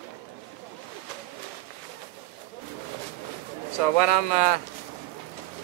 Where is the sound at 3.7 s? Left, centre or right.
Right.